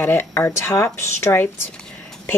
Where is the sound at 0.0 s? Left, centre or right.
Left.